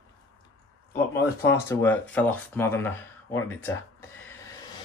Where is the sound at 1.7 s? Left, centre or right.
Centre.